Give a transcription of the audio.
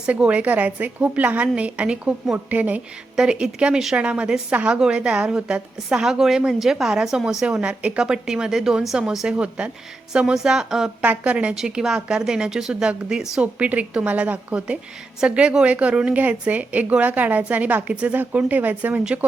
असे गोळे करायचे, खूप लहान नाही आणि खूप मोठे नाही. तर इतक्या मिश्रणामध्ये 6 गोळे तयार होतात. 6 गोळे म्हणजे 12 समोसे होणार. एका पट्टीमध्ये 2 समोसे होतात. समोसा पॅक करण्याची किंवा आकार देण्याची सुद्धा अगदी सोपी ट्रिक तुम्हाला दाखवते. सगळे गोळे करून घ्यायचे, एक गोळा काढायचा आणि बाकीचे झाकून ठेवायचे म्हणजे.